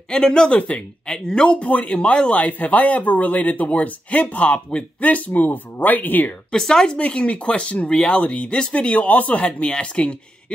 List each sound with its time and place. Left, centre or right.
0.1 s speech: centre
1.7 s speech: left
2.0 s speech: left
6.5 s speech: centre
7.0 s speech: left